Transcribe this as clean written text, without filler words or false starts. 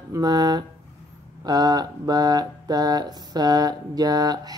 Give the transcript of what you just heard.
Ma, A, Ba, Ta, Sa, Ja,